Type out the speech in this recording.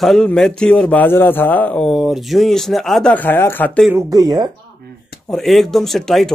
खल, मेथी और बाजरा था, और जो ही इसने आधा खाया, खाते ही रुक गई है और एकदम से टाइट।